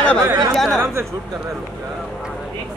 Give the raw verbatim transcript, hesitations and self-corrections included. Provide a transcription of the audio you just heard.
आराम से शूट कर रहे हैं।